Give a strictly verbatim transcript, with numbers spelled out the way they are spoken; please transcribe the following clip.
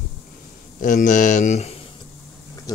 And then